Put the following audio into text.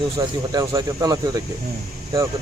ಸಾಯ್ತಿ, ಹೊಟ್ಟೆ ಸಾಯ್ತಿ ಅಂತ ನಾ ತಿಳ್ದಕ್ಕೆ.